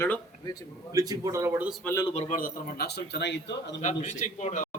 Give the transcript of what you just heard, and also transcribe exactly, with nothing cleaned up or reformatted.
ಹೇಳು, bleaching powder ಎಲ್ಲ ಹೊಡೆದು ಸ್ಮೆಲ್ ಎಲ್ಲ ಬರಬಾರ್ದು, ಆ ಥರ ಮಾಡಿ. ಲಾಸ್ಟ್ ಟೈಮ್ ಚೆನ್ನಾಗಿತ್ತು, ಅದನ್ನ ಮುಂದುವರ್ಸಿ. Bleaching powder.